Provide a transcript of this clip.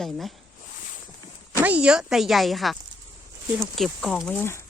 ญ่ไหม ไม่เยอะแต่ใหญ่ค่ะ ที่เราเก็บกองไว้นะ